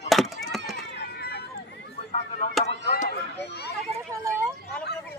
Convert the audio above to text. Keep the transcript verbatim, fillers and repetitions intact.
ভালো করে ফেলো।